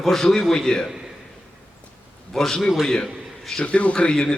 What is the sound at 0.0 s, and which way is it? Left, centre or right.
Speech, centre.